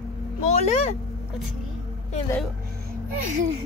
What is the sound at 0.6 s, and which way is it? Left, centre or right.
Speech, left.